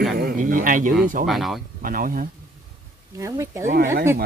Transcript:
Vậy ai giữ cái sổ này? Bà nội. Bà nội hả? Không biết chữ nữa.